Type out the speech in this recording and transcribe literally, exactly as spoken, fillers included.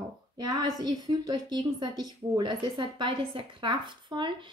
Ja, also ihr fühlt euch gegenseitig wohl. Also ihr seid beide sehr kraftvoll.